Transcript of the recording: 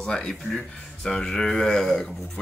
Ans et plus. C'est un jeu, comme vous pouvez